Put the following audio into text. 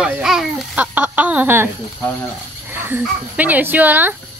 Hả? Bây giờ xưa đó.